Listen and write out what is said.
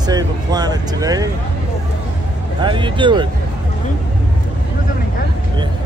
Save a planet today. How do you do it? Yeah.